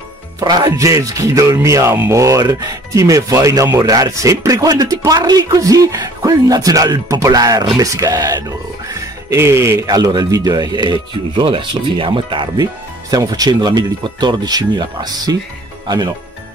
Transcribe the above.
Franceschito, mio amor, ti mi fai innamorare sempre quando ti parli così, quel nazional popolare messicano. E allora il video è chiuso, adesso finiamo, è tardi. Stiamo facendo la media di 14.000 passi, almeno.